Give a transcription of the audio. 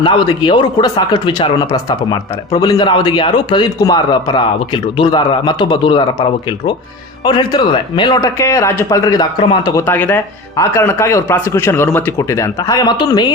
ನಾವದಗಿ ಅವರು ಕೂಡ ಸಾಕಷ್ಟು ವಿಚಾರವನ್ನು ಪ್ರಸ್ತಾಪ ಮಾಡ್ತಾರೆ. ಪ್ರಭುಲಿಂಗ ನಾವದಗಿ ಯಾರು? ಪ್ರದೀಪ್ ಕುಮಾರ್ ಪರ ವಕೀಲರು, ದೂರುದಾರ, ಮತ್ತೊಬ್ಬ ದೂರುದಾರ ಪರ ವಕೀಲರು. ಅವ್ರು ಹೇಳ್ತಿರೋದೇ ಮೇಲ್ನೋಟಕ್ಕೆ ರಾಜ್ಯಪಾಲರಿಗೆ ಇದು ಅಕ್ರಮ ಅಂತ ಗೊತ್ತಾಗಿದೆ, ಆ ಕಾರಣಕ್ಕಾಗಿ ಅವರು ಪ್ರಾಸಿಕ್ಯೂಷನ್ಗೆ ಅನುಮತಿ ಕೊಟ್ಟಿದೆ ಅಂತ. ಹಾಗೆ ಮತ್ತೊಂದು ಮೇನ್